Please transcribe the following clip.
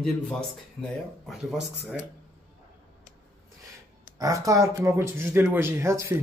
ال vasque هنايا، واحد ال vasque صغير. عقار كما قلت بجوج ديال الواجهات فيه.